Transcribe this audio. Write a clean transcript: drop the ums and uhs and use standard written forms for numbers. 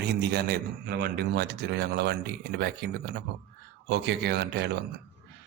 ഹിന്ദിക്കാരനായിരുന്നു. നിങ്ങളെ വണ്ടി ഒന്ന് മാറ്റി തരുമോ, ഞങ്ങളെ വണ്ടി എന്റെ ബാക്കിൽ ഉണ്ടെന്ന് പറഞ്ഞപ്പോൾ ഓക്കെ ഓക്കെ എന്നിട്ട് അയാൾ വന്ന്.